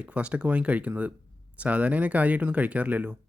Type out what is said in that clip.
ബ്രേക്ക്ഫാസ്റ്റൊക്കെ വാങ്ങി കഴിക്കുന്നത്. സാധാരണ അങ്ങനെ കാര്യമായിട്ടൊന്നും കഴിക്കാറില്ലല്ലോ.